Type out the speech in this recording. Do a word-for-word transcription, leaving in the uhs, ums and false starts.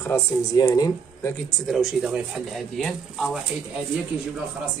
خراسي مزيانين ما كيتدراوش دغيا بحال العاديين. القواحيد عادية كيجيب لها الخراسي.